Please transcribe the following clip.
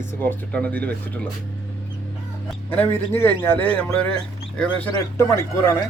കുറച്ചിട്ടാണ് ഇതിൽ വെച്ചിട്ടുള്ളത്. അങ്ങനെ വിരിഞ്ഞു കഴിഞ്ഞാൽ നമ്മളൊരു ഏകദേശം ഒരു 8 മണിക്കൂറാണ്.